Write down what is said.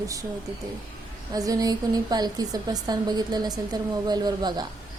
दृश्य होते ते. अजूनही कुणी पालखीचं प्रस्थान बघितलं नसेल तर मोबाईलवर बघा.